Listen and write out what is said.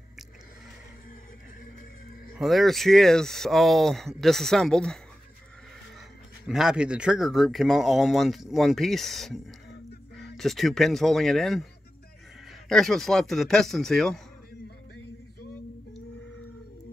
Well, there she is, all disassembled. I'm happy the trigger group came out all in one piece. Just two pins holding it in. There's what's left of the piston seal.